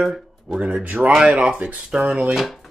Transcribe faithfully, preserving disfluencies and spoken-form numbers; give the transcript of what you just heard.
We're gonna dry it off externally.